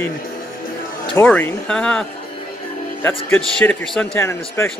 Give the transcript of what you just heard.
Taurine, haha. That's good shit if you're suntanning especially.